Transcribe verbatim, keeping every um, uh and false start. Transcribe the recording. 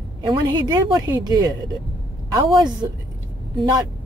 And when he did what he did, I was not